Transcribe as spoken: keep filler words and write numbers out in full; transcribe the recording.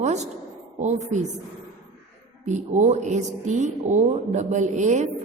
Post office, P O S T O double F.